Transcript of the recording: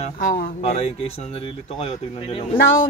Oo. Para in case na nalilito kayo, tignan nyo lang. Now,